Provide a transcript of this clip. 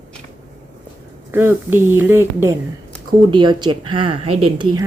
ฤกษ์ดีเลขเด่น คู่เดียว 75 ให้เด่นที่